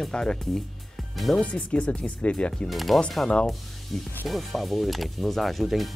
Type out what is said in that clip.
Comentário aqui. Não se esqueça de inscrever aqui no nosso canal e, por favor, gente, nos ajude a